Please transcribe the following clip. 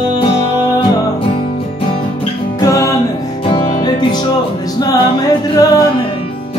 Κάνε, κάνε τις ώρες να μετράνε.